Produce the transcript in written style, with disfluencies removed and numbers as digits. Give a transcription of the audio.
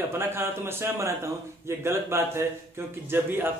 अपना खाना तो मैं स्वयं बनाता हूँ, ये गलत बात है, क्योंकि जब भी आप।